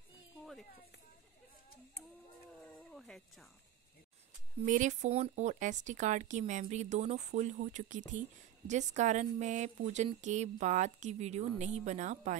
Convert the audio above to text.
वो देखो, वो है चांद। मेरे फ़ोन और SD card की मेमोरी दोनों फुल हो चुकी थी, जिस कारण मैं पूजन के बाद की वीडियो नहीं बना पाई।